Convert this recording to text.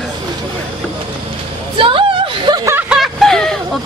走。